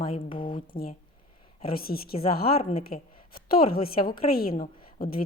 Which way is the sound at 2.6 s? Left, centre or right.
Left.